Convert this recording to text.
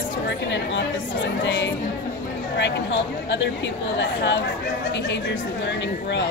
To work in an office one day where I can help other people that have behaviors learn and grow.